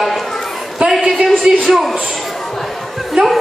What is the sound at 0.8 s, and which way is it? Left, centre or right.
A woman's voice, centre.